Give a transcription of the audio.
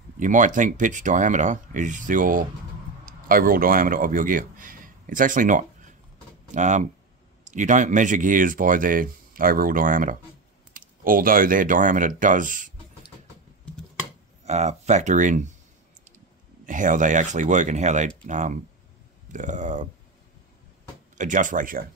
You might think pitch diameter is your overall diameter of your gear. It's actually not. You don't measure gears by their overall diameter, although their diameter does factor in how they actually work and how they adjust ratio.